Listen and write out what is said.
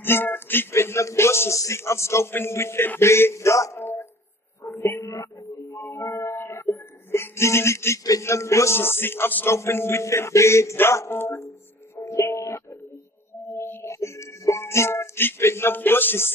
Deep, deep in the bushes, see I'm scoping with that red dot. Deep, deep, deep in the bushes, see I'm scoping with that red dot. Deep, deep in the bushes.